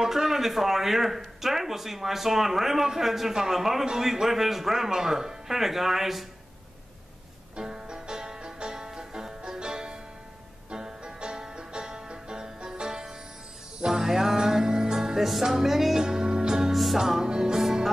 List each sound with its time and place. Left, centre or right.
0.0 s speech: centre
7.5 s music: centre
16.7 s music: centre
17.0 s music: centre